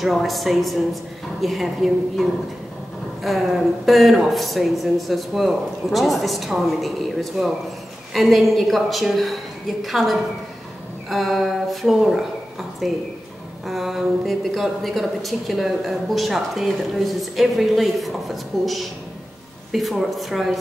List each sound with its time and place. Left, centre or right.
0.0 s a woman's voice: centre